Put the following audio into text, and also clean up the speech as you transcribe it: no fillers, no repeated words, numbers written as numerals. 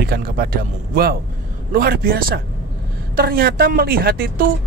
Berikan kepadamu. Wow, luar biasa. Ternyata melihat itu.